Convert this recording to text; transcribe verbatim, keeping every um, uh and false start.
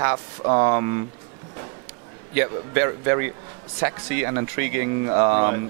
Have um, yeah, very, very sexy and intriguing um,